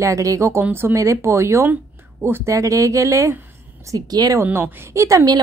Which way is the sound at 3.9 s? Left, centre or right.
Right.